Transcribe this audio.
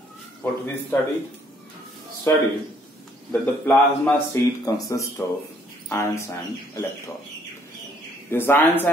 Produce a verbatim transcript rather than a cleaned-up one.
What we studied? Studied that the plasma state consists of ions and electrons. These ions